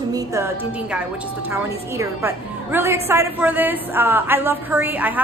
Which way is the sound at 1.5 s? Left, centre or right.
Centre.